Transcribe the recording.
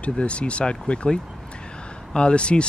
To the seaside quickly. The